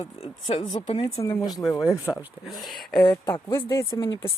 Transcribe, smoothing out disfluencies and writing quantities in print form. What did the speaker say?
Це зупинитися неможливо, як завжди. Так, ви, здається, мені писали.